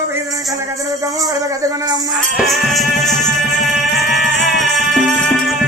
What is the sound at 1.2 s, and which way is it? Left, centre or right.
Speech, centre.